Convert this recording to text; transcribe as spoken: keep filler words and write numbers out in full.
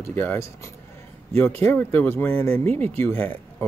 You guys, your character was wearing a Mimikyu hat.